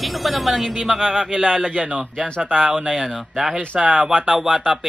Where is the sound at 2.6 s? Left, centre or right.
Right.